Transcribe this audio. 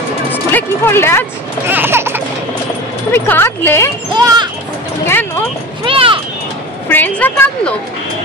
স্কুলে কি করলে আজ? তুমি কাঁদলে কেন? ফ্রেন্ডসরা কাঁদলো?